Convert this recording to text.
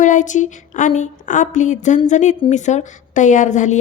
पिळायची आणि आपली झणझणीत मिसळ तयार झाली.